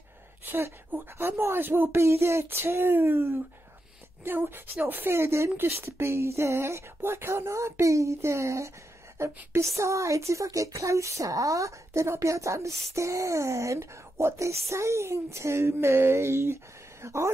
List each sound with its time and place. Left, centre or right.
0.5 s a woman's voice: right